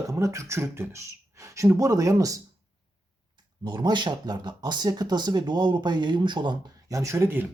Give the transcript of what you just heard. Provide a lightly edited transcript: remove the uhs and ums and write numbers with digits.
Akımına Türkçülük denir. Şimdi bu arada yalnız normal şartlarda Asya kıtası ve Doğu Avrupa'ya yayılmış olan, yani şöyle diyelim.